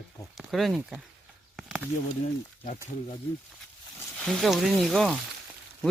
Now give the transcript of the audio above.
그러니까. 죽여버리는 야채를 가지고. 그러니까 우리는 이거.